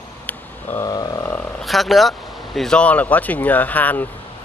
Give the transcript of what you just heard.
Khác nữa thì do là quá trình hàn.